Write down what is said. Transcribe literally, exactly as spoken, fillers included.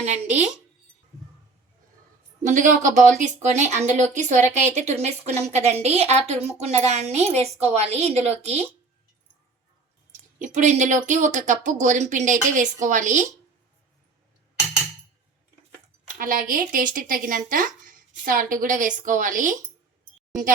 అండి. ముందుగా ఒక బౌల్ తీసుకొని అందులోకి సొరకాయ అయితే తురిమేసుకున్నాం కదండి, ఆ తురుముకున్న దాన్ని వేసుకోవాలి ఇందులోకి. ఇప్పుడు ఇందులోకి ఒక కప్పు గోధుమ పిండి అయితే వేసుకోవాలి. అలాగే టేస్ట్కి తగినంత సాల్ట్ కూడా వేసుకోవాలి. ఇంకా.